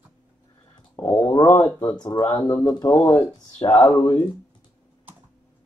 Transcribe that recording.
Alright, let's random the points, shall we?